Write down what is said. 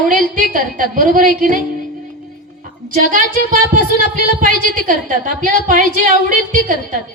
आवडेल ते करतात, बरोबर आहे की नाही? जगाचे बाप असून आपल्याला पाहिजे ते करतात, आपल्याला पाहिजे आवडेल ते करतात.